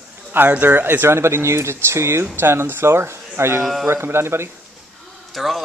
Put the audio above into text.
Is there anybody new to you down on the floor? Are you working with anybody? They're all.